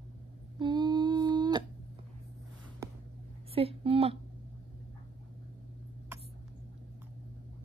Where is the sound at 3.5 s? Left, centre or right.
Centre.